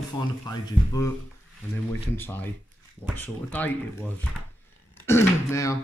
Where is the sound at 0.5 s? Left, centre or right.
Centre.